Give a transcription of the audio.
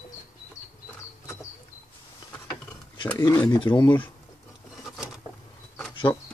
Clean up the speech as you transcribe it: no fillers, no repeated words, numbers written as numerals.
Ik zei in en niet eronder. Zo.